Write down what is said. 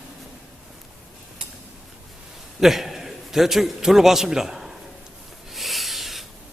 네, 대충 둘러봤습니다.